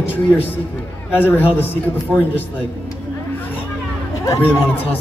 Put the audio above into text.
2-year secret. You guys ever held a secret before and you're just like, shit, I really want to tell